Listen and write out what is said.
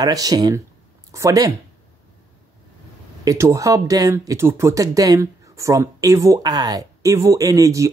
Direction for them. It will help them, it will protect them from evil eye, evil energy.